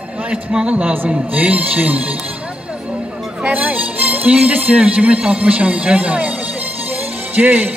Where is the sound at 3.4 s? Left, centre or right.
Right.